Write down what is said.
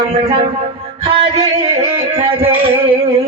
Ram Hare Hare.